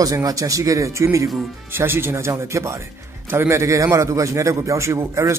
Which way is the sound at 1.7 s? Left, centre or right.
Right.